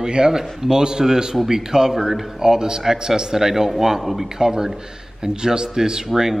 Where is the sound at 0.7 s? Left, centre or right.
Right.